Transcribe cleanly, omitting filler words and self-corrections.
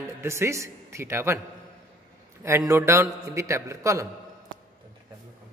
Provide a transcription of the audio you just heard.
This is theta 1, and note down in the tabular column.